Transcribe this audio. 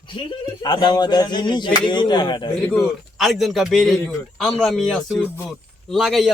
আদা মাদা চিনি। Very good, very good. আরেকজন কা ভেরি গুড। আমরা মিয়া স্যুট বুট লাগাইয়া।